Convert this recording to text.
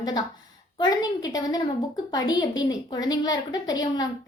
தான். குழந்தைங்க கிட்ட வந்து நம்ம புக்கு படி அப்படின்னு, குழந்தைங்களா இருக்கட்டும் பெரியவங்களா.